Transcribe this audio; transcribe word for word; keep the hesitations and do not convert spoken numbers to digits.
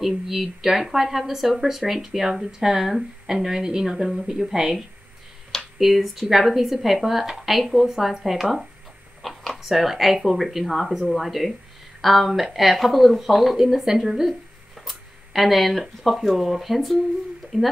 If you don't quite have the self-restraint to be able to turn and know that you're not gonna look at your page, is to grab a piece of paper, A four size paper, so like A four ripped in half is all I do. Um, uh, pop a little hole in the center of it, and then pop your pencil in that.